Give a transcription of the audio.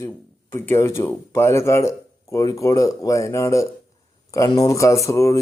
പ്രഖ്യാപിച്ചു. പാലക്കാട്, കോഴിക്കോട്, വയനാട്, കണ്ണൂർ, കാസർഗോഡ്.